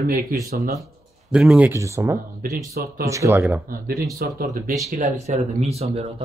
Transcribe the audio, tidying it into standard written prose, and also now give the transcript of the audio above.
1200 сомдон. 1200 сом, а? Биринчи сортторду. 3 килограмм. Биринчи сортторду 5 килоликтерди 1000 сом берип атабыз.